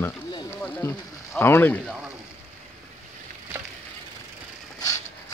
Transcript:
அவனுக்கு.